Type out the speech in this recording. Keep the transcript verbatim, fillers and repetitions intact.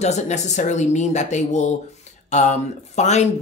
Doesn't necessarily mean that they will um, find